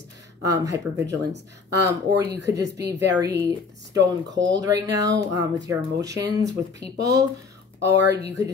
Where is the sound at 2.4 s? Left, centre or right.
Centre.